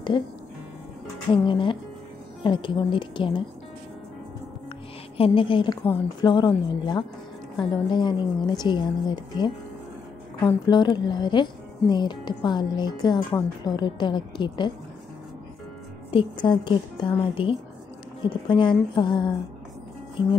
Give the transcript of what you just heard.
ഇങ്ങനെ ഇളക്കിക്കൊണ്ടിരിക്കുകയാണ്. എന്റെ കയ്യിൽ കോൺഫ്ലോർ ഒന്നുമില്ല, അതുകൊണ്ട് ഞാൻ ഇങ്ങനെ ചെയ്യാമെന്ന് കരുതിയത്. കോൺഫ്ലോർ ഉള്ളവർ നേരിട്ട് പാലിലേക്ക് ആ കോൺഫ്ലോർ ഇട്ട് ഇളക്കിയിട്ട് തിക്കാക്കി എടുത്താൽ മതി. ഇതിപ്പോൾ ഞാൻ ഇങ്ങനെ.